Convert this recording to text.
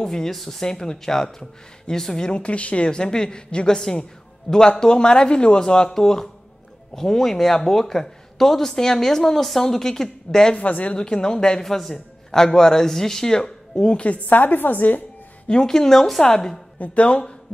Ouve isso sempre no teatro. E isso vira um clichê. Eu sempre digo assim, do ator maravilhoso ao ator ruim, meia boca, todos têm a mesma noção do que deve fazer e do que não deve fazer. Agora, existe um que sabe fazer e um que não sabe. Então,